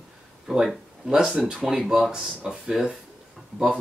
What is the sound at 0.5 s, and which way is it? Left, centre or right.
Speech, centre.